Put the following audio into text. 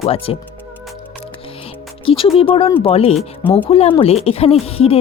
আছে। কিছু বিবরণ বলে মোঘল আমলে এখানে হীরে।